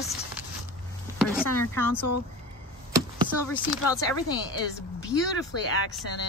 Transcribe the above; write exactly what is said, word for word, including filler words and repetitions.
Or center console, silver seatbelts, everything is beautifully accented.